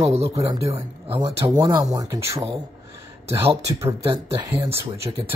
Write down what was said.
But look what I'm doing. I went to one-on-one control to help to prevent the hand switch. I can